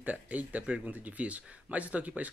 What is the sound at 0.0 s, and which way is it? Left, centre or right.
Speech, right.